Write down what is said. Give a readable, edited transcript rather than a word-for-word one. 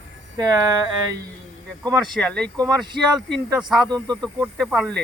এই কমার্শিয়াল, এই কমার্শিয়াল তিনটা ছাদ অন্তত করতে পারলে।